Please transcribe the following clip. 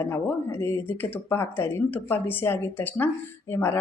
ನಾವು ಇದಕ್ಕೆ ತುಪ್ಪ ಹಾಕ್ತಾಯಿದ್ದೀನಿ. ತುಪ್ಪ ಬಿಸಿ ಆಗಿದ ತಕ್ಷಣ ಈ ಮರ.